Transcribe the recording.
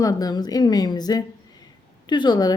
Doladığımız ilmeğimizi düz olarak.